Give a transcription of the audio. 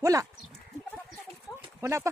Wala. Wala pa.